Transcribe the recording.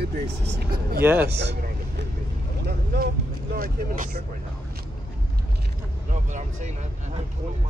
Yes. No, I came in the truck right now. No, but I'm saying I haven't put no.